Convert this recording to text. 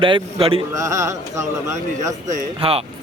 Direct गाडी. सावला मागणी जास्त आहे. हा.